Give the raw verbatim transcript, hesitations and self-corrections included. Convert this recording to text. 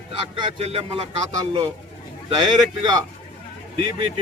అక్క చెల్లెమ్మల ఖాతాల్లో డైరెక్ట్గా డీబీటీ.